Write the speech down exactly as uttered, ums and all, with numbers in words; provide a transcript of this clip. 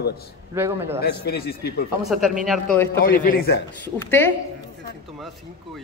Luego me lo das. Let's finish these people first. Vamos a terminar todo esto How are you feeling, primero. Sir? ¿Usted? Siento más cinco.